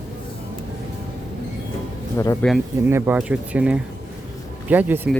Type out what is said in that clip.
Зараз я не бачу ціни. 5,80.